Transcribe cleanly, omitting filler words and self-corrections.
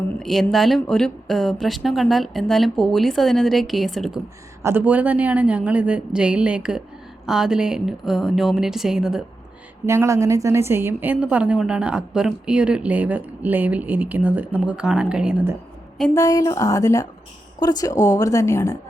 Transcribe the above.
എന്തായാലും ഒരു പ്രശ്നം കണ്ടാൽ എന്തായാലും പോലീസ് അതിനെതിരെ കേസെടുക്കും. അതുപോലെ തന്നെയാണ് ഞങ്ങളിത് ജയിലിലേക്ക് ആദിലയെ നോമിനേറ്റ് ചെയ്യുന്നത്. ഞങ്ങളങ്ങനെ തന്നെ ചെയ്യും എന്ന് പറഞ്ഞുകൊണ്ടാണ് അക്ബറും ഈ ഒരു ലൈവിൽ ഇരിക്കുന്നത് നമുക്ക് കാണാൻ കഴിയുന്നത്. എന്തായാലും ആദില കുറച്ച് ഓവർ തന്നെയാണ്.